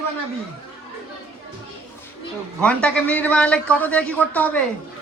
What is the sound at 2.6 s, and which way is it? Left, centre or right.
A man's voice, centre.